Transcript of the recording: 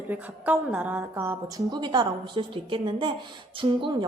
가까운 나라가 뭐 중국이다라고 보실 수도 있겠는데 중국.